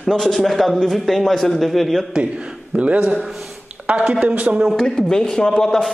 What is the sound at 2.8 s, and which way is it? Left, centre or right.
A man's voice, right.